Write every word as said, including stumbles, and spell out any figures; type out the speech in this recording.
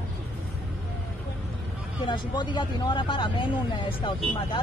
Και να σου πω ότι για την ώρα παραμένουν στα οχήματά.